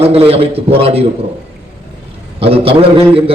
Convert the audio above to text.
களங்களை அமைத்து போராடி இருக்கிறோம். அது தமிழர்கள் என்கிற.